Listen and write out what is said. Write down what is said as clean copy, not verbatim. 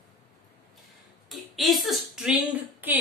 कि इस स्ट्रिंग के।